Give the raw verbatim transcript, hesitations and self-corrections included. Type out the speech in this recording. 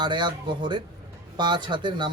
আড়াই হাত বহরের পাঁচ হাতের নাম।